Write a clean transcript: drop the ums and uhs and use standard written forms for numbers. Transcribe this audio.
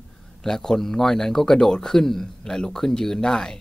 และคนง่อยนั้นก็กระโดดขึ้นและลุกขึ้นยืนได้